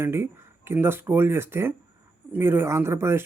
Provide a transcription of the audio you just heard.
కింద స్క్రోల్ చేస్తే మీరు ఆంధ్రప్రదేశ్.